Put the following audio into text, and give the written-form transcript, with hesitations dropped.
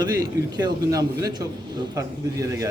Tabii ülke o günden bugüne çok farklı bir yere geldi.